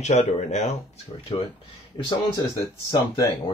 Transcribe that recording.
Chador. Now, let's go right to it. If someone says that something or